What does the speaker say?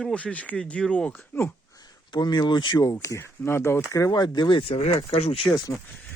Трошечки дірок, ну, по мілочовці. Надо відкривати, дивитися, вже кажу чесно.